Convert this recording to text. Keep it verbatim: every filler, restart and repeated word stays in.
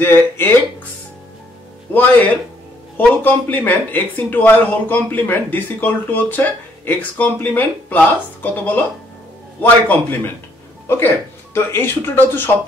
যে x Y এর whole complement, x into Y এর whole complement this equal to হচ্ছে x complement plus কত বলো? Y complement. ওকে, তো এই সূত্রটা হচ্ছে সব।